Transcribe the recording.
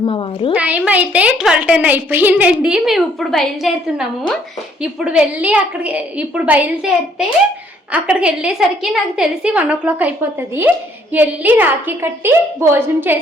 మా వారు. టైం అయితే 12:10 అయిపోయిందండి. మేము ఇప్పుడు బయలుదేరుతున్నాము. ఇప్పుడు వెళ్ళి అక్కడికి ఇప్పుడు బయలుదేరితే అక్కడికి వెళ్ళేసరికి నాకు తెలిసి 1 o'clock అయిపోతుంది. వెళ్ళి రాఖీ కట్టి భోజనం చేసి.